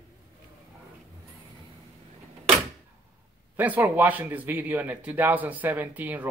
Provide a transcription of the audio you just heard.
Thanks for watching this video in the 2017